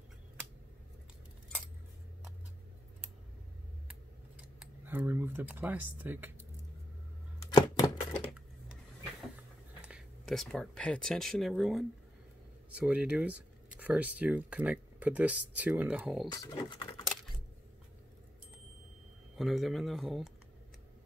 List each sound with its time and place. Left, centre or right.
4.4 s speech: centre
7.5 s typewriter: centre
9.8 s speech: centre
16.3 s speech: centre
19.3 s speech: centre